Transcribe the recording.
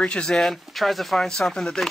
Reaches in, tries to find something that they